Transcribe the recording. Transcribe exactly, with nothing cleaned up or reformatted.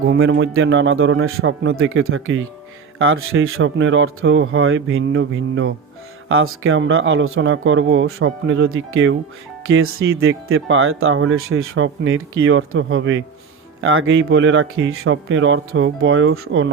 ঘুমের মধ্যে নানা ধরনের স্বপ্ন দেখে থাকি, আর সেই স্বপ্নের অর্থও হয় ভিন্ন ভিন্ন। আজকে আমরা আলোচনা করব স্বপ্নে যদি কেউ কেসি দেখতে পায় তাহলে সেই স্বপ্নের কী অর্থ হবে। আগেই বলে রাখি, স্বপ্নের অর্থ বয়স ও।